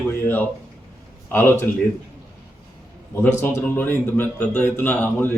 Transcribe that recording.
పోయే ఆలోచన లేదు. మొదటి సంవత్సరంలోనే ఇంత పెద్ద ఎత్తున అమలు.